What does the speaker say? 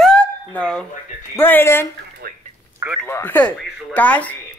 No. Brayden. Complete. Good luck. Guys.